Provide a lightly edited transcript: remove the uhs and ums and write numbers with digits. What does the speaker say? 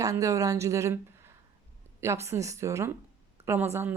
Kendi öğrencilerim yapsın istiyorum. Ramazan'da.